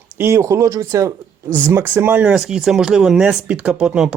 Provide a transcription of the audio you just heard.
І охолоджуватися з максимально, наскільки це можливо, не з-під капотного.